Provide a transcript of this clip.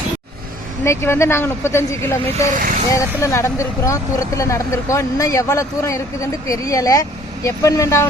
இன்னைக்கு வந்து நாங்கள் 35 கிலோமீட்டர் வேகத்தில் நடந்திருக்கிறோம், தூரத்தில் நடந்திருக்கோம். இன்னும் எவ்வளோ தூரம் இருக்குதுன்னு தெரியலை. எப்பன் வேண்டாம்.